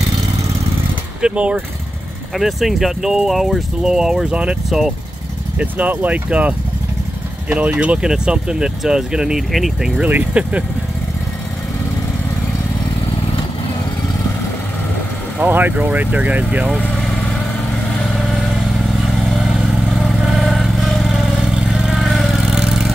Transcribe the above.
Good mower. I mean, this thing's got no hours to low hours on it, so it's not like, you know, you're looking at something that is going to need anything, really. All hydro right there, guys, gals.